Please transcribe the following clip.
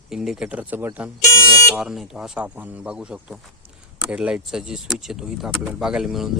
इंडिकेटरचं button, जो horn आहे तो असा आपण बघू शकतो. हेडलाईटचा जे स्विच आहे तो इथं आपल्याला बघायला मिळून.